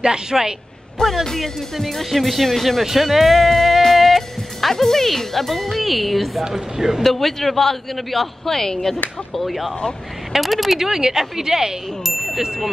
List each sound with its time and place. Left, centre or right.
0.0 s a man's voice: right
1.2 s a man's voice: centre
2.4 s a man's voice: centre
2.8 s music: centre
4.8 s speech: centre
6.4 s a woman's voice: centre
7.0 s a man's voice: centre
8.5 s a man's voice: centre
9.3 s speech: centre
10.8 s a woman's voice: centre
12.0 s a sound: centre
12.4 s a woman's voice: centre